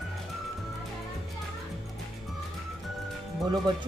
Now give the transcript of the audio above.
बोलो बच्चों।